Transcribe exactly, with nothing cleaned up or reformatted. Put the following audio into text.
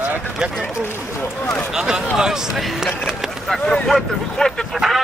Як там прогулянка? Так, проходьте, виходьте.